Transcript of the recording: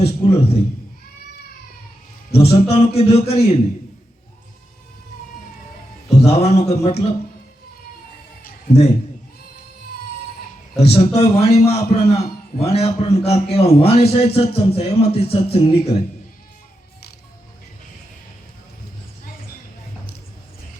સ્કૂલર થઈ. જો સંતોનું કીધું કરીએ ને તો જવાનો કોઈ મતલબ નહીં. સંતોએ વાણીમાં આપણને વાણી આપણને કાંક કહેવા, વાણી સહિત સત્સંગ છે, એમાંથી સત્સંગ નીકળે.